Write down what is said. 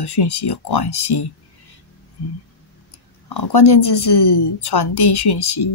讯息有关系。好，关键字是传递讯息。